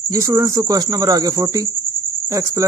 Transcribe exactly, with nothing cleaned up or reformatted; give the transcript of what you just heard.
जी students, तो question number आ गया forty, x plus.